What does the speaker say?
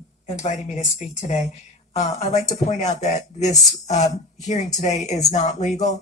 Inviting me to speak today. I'd like to point out that this hearing today is not legal.